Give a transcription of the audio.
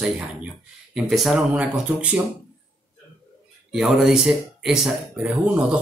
6 años. Empezaron una construcción y ahora dice, esa, pero es 1 o 2.